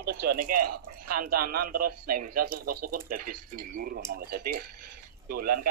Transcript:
Tujuannya kayak kancanan, terus nek bisa syukur-syukur dadi sedulur ngono lho. Jadi dolan.